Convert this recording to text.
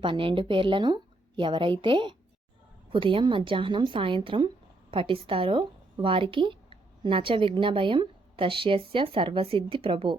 12 పేర్లను ఎవరైతే ఉదయం, మధ్యాహ్నం, సాయంత్రం పఠిస్తారో వారికి నచ విఘ్నభయం తస్యస్య సర్వసిద్ధి ప్రభు.